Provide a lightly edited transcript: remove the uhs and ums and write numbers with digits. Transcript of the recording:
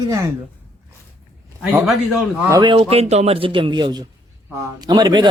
અહીંથી ભાગી જવાનું. હવે એવું કહીને તો અમારી જગ્યામાં વી આવજો. અમારી ભેગા.